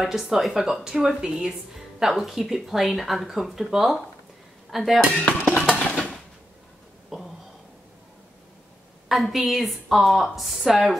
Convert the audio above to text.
I just thought if I got two of these, that would keep it plain and comfortable. And they are... Oh. And these are so